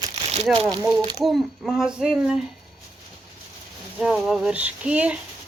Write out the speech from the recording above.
Взяла молоко магазинне, взяла вершки.